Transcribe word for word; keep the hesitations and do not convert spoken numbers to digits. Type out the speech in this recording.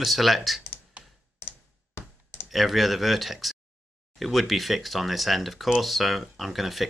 Select every other vertex. It would be fixed on this end, of course, so I'm going to fix.